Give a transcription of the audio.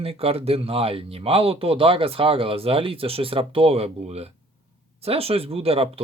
Кардинальні. Мало того, Дагас Хагала, взагалі це щось раптове буде. Це щось буде раптове.